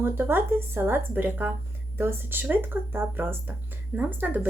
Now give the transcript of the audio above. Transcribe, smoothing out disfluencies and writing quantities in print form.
Готувати салат з буряка досить швидко та просто. Нам знадобиться.